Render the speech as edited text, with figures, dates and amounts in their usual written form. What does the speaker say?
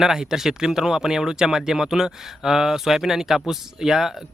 आहे. तर शेतकरी मित्रांनो, आपण या व्हिडिओच्या माध्यमातून सोयाबीन आणि कापूस या